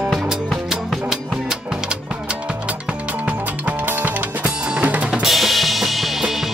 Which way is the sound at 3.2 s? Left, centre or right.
Right.